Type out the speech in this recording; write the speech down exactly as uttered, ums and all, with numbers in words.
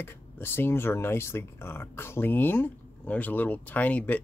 The seams are nicely uh, clean. There's a little tiny bit.